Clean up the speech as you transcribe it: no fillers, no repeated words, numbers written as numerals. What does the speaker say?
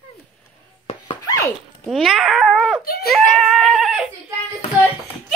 Hey! No! Give me that dinosaur!